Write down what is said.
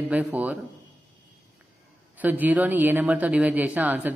By 4. So 0ని ఏ నెంబర్తో divide చేసినా answer.